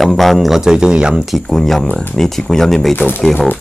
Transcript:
飲翻我最中意飲鐵觀音啊！呢鐵觀音啲味道幾好。